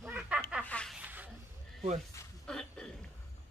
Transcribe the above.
พู้น